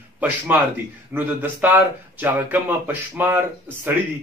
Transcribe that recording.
پشمار دي. نو د دستار چې هغه کوم پشمار سړي دي.